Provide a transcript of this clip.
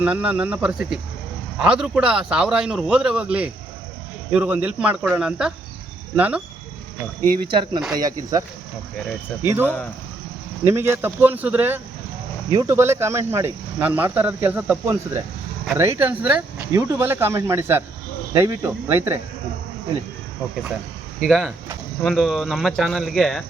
ನನ್ನ ಪರಿಸ್ಥಿತಿ. ಆದರೂ ಕೂಡ 1500 ಹೋದರೆ ಹೋಗಲಿ, ಇವ್ರಿಗೊಂದು ಹೆಲ್ಪ್ ಮಾಡಿಕೊಡೋಣ ಅಂತ ನಾನು ಈ ವಿಚಾರಕ್ಕೆ ನಾನು ಕೈ ಹಾಕಿದ್ದೀನಿ sir. Okay, right sir. ಇದು ನಿಮಗೆ ತಪ್ಪು ಅನಿಸಿದ್ರೆ ಯೂಟ್ಯೂಬಲ್ಲೇ ಕಾಮೆಂಟ್ ಮಾಡಿ. ನಾನು ಮಾಡ್ತಾ ಇರೋದು ಕೆಲಸ ತಪ್ಪು ಅನಿಸಿದ್ರೆ, ರೈಟ್ ಅನಿಸಿದ್ರೆ ಯೂಟ್ಯೂಬಲ್ಲೇ ಕಾಮೆಂಟ್ ಮಾಡಿ ಸರ್, ದಯವಿಟ್ಟು ರೈತರೇ ಹೇಳಿ. ಓಕೆ ಸರ್, ಈಗ ಒಂದು ನಮ್ಮ ಚಾನಲ್ಗೆ.